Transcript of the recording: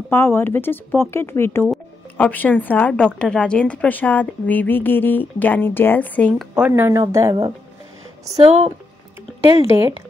Power which is pocket veto? Options are Dr. Rajendra Prasad, V.V. Giri, Gyani Zail Singh or none of the above. So till date,